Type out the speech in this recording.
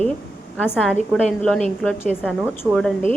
ఆ శారీ కూడా ఇందులోనే ఇంక్లూడ్ చేశాను, చూడండి.